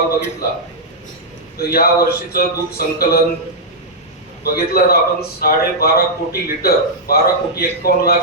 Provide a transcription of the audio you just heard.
बघितला तर या वर्षीचं दूध संकलन बघितलं तर आपण 12.5 कोटी लिटर, 12 कोटी 51 लाख.